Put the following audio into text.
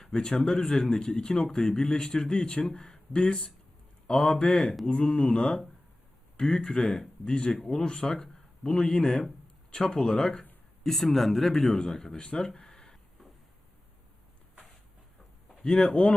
Ve çember üzerindeki iki noktayı birleştirdiği için biz AB uzunluğuna büyük R diyecek olursak bunu yine çap olarak isimlendirebiliyoruz arkadaşlar. Yine O